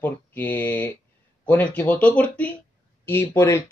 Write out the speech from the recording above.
Porque con el que votó por ti y por el